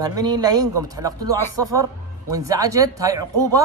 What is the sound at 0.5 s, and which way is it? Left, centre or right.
Speech, right.